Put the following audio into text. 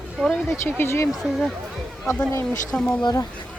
Orayı da çekeceğim size. Adı neymiş tam olarak?